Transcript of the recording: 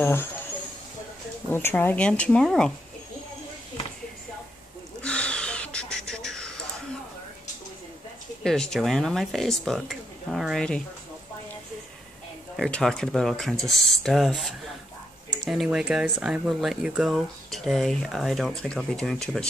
We'll try again tomorrow. Here's Joanne on my Facebook. Alrighty. They're talking about all kinds of stuff. Anyway, guys, I will let you go today. I don't think I'll be doing too much.